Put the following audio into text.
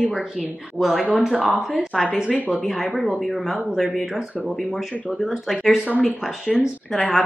Working? Will I go into the office 5 days a week? Will it be hybrid? Will it be remote? Will there be a dress code? Will it be more strict? Will it be less? Like, there's so many questions that I have.